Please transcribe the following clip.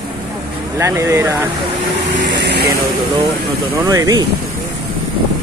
La nevera que nos donó Noemí.